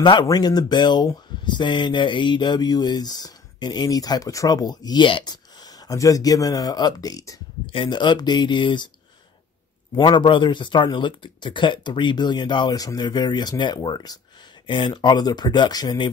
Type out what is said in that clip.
I'm not ringing the bell saying that AEW is in any type of trouble yet. I'm just giving an update. And the update is Warner Brothers is starting to look to cut $3 billion from their various networks and all of their production. And they've